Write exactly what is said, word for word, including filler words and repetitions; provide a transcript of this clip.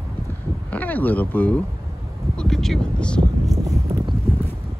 Hi, little boo. Look at you in the sun.